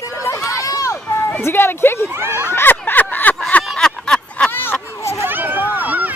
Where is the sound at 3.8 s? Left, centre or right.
Centre.